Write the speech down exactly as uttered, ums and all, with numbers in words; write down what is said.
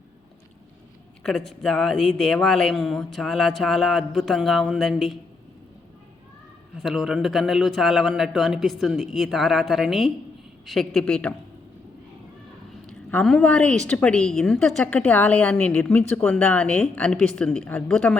ఇక్కడ ఈ దేవాలయం చాలా చాలా అద్భుతంగా ఉందండి. అసలు రెండు కన్నులు చాలవన్నట్టు అనిపిస్తుంది ఈ తారాతరణి శక్తిపీఠం. అమ్మవారే ఇష్టపడి ఇంత చక్కటి ఆలయాన్ని నిర్మించుకుందా అని అనిపిస్తుంది. అద్భుతమైన.